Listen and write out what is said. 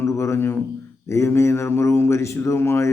പറഞ്ഞു, ദൈവമേ, നിർമ്മലവും പരിശുദ്ധവുമായ.